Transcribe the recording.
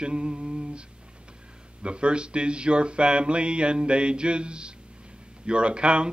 The first is your family and ages, your account.